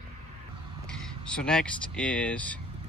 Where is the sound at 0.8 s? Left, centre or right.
Centre.